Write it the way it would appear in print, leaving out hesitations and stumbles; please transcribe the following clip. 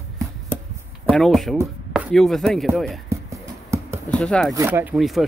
And also, you overthink it, don't you? As I say, I go back to when you first